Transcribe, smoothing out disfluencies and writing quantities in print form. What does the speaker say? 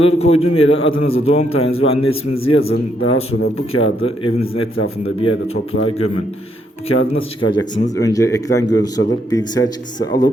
Koyduğum yere adınızı, doğum tarihinizi ve anne isminizi yazın. Daha sonra bu kağıdı evinizin etrafında bir yerde toprağa gömün. Bu kağıdı nasıl çıkaracaksınız? Önce ekran görüntüsü alıp bilgisayar çıktısı alıp.